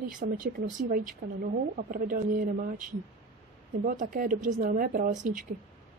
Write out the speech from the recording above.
Sameček nosí vajíčka na nohou a pravidelně je namáčí. Nebo také dobře známé pralesničky.